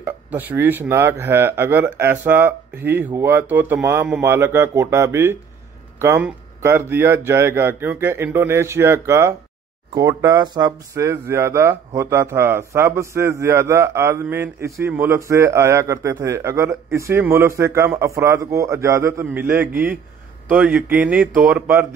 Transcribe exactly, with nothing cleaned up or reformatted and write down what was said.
तशवीशनाक है। अगर ऐसा ही हुआ तो तमाम ममालिक का कोटा भी कम कर दिया जाएगा, क्योंकि इंडोनेशिया का कोटा सबसे ज़्यादा होता था। सबसे ज़्यादा आज़मीन इसी मुल्क से आया करते थे। अगर इसी मुल्क से कम अफराद को इजाज़त मिलेगी तो यकीनी तौर पर।